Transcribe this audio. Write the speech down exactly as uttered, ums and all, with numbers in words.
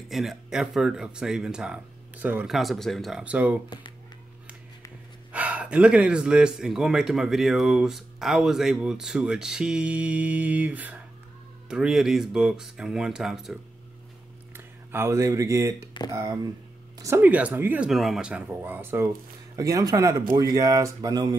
In an effort of saving time. So the concept of saving time. So, in looking at this list and going back through my videos, I was able to achieve three of these books in one times two. I was able to get, um, some of you guys know, you guys been around my channel for a while. So again, I'm trying not to bore you guys by no means.